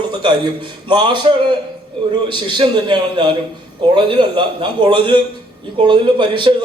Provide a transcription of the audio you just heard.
കാര്യം. മാഷയുടെ ഒരു ശിഷ്യൻ തന്നെയാണ് ഞാനും. കോളേജിലല്ല, ഞാൻ ഈ കോളേജിൽ പരീക്ഷ എഴുതാൻ.